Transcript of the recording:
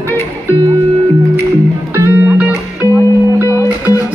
(no speech)